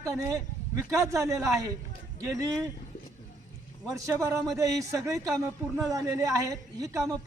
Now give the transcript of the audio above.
विकास झालेला आहे. गेली वर्षभरामध्ये ही सगळी कामं पूर्ण झालेली आहेत. ही कामं.